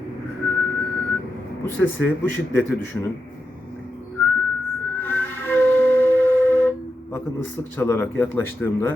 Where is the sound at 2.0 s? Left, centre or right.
Centre.